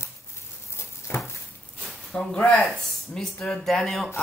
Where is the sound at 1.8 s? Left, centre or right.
Centre.